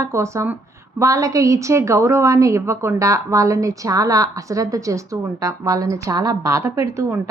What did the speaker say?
కోసం వాళ్ళకి ఇచ్చే గౌరవాన్ని ఇవ్వకుండా వాళ్ళని చాలా అశ్రద్ధ చేస్తూ ఉంటాం, వాళ్ళని చాలా బాధ పెడుతూ ఉంటాం.